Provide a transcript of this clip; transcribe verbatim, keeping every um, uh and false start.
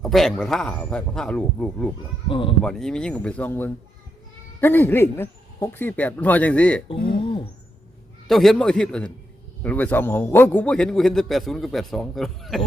เอาแป้งมาท่าเอาแป้งมาท่าลูบลูบลูบแล้ว เออเออ วันนี้มียิ่งก็ไปซ่องเบิ่งนั่นนี่เลขนะหกสี่แปดมันมาจังซี่ โอ้ เจ้าเห็นบ่อาทิตย์ว่าซั่นแล้วไปซ้อมเขาโอ้ยกูบ่เห็นกูเห็นแต่แปดศูนย์กับแปดสอง